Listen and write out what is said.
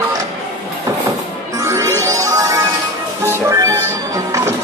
Cherries.